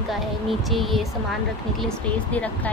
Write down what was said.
का है। नीचे ये सामान रखने के लिए स्पेस दे रखा है।